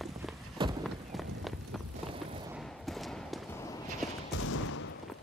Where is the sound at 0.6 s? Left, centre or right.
Centre.